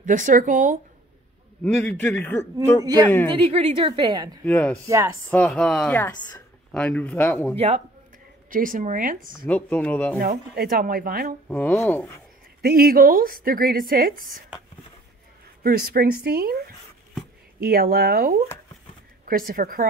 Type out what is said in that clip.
The Circle. Nitty Gritty Dirt Band. Nitty Gritty Dirt Band. Yes. Yes. Ha ha. Yes. I knew that one. Yep. Jason Mraz. Nope, don't know that one. No, it's on white vinyl. Oh. The Eagles, their greatest hits. Bruce Springsteen, ELO, Christopher Cross.